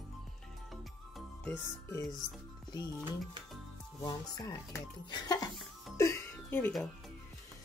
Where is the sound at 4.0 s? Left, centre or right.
Centre.